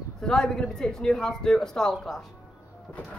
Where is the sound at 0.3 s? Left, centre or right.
Centre.